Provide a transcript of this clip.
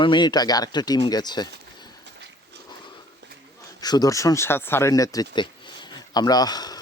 Minute আগে আরেকটা team গেছে সুদর্শন স্যারের নেতৃত্বে। আমরা।